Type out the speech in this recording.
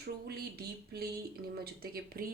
Truly, deeply ನಿಮ್ಮ ಜೊತೆಗೆ.